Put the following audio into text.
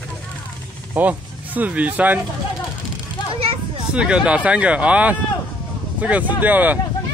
哦，4比3，4个打3个啊，这个死掉了。